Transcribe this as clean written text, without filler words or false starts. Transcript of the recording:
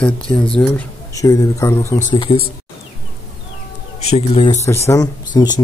Evet yazıyor. Şöyle bir Kar 98. Şu şekilde göstersem sizin için.